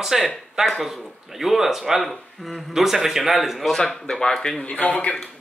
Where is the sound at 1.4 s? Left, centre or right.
Centre.